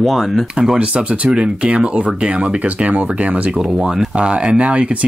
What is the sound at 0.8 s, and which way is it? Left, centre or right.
Speech, right.